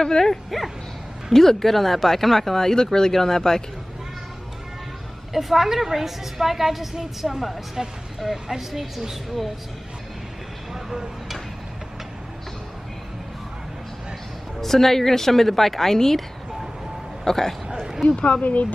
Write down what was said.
Over there? Yeah. You look good on that bike. I'm not going to lie. You look really good on that bike. If I'm going to race this bike, I just need some step, or I just need some rules. So now you're going to show me the bike I need? Okay. You probably need